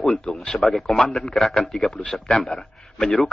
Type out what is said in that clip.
Untung sebagai Komandan Gerakan 30 September menyerukan.